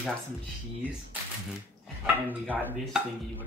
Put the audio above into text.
We got some cheese, and we got this thingy.